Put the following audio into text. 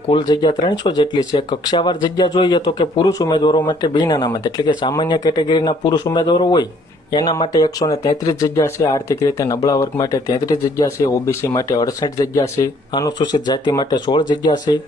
કુલ જગ્યા 300 જેટલી છે. કક્ષાવાર જગ્યા જોઈએ તો કે પુરુષ ઉમેદવારો માટે બિન અનામત, એટલે કે સામાન્ય કેટેગરીના પુરુષ ઉમેદવારો હોય એના માટે 133 જગ્યા છે. આર્થિક રીતે નબળા વર્ગ માટે 33 જગ્યા છે. ઓબીસી માટે 68 જગ્યા છે. અનુસૂચિત જાતિ માટે 16 જગ્યા છે.